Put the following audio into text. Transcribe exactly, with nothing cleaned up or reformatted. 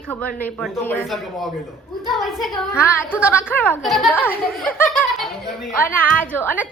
ખબર નહીં પડતી. હું તો પૈસા કમાવા ગયેલો. હું તો પૈસા કમાવા. હા, તું તો રખડવા ગયેલો. અને આ જો અને.